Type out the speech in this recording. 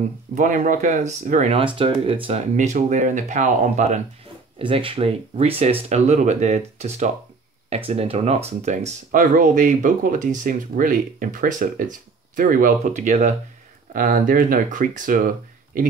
Volume rocker is very nice too. It's metal there, and the power on button is actually recessed a little bit there to stop accidental knocks and things. Overall, the build quality seems really impressive. It's very well put together. There is no creaks or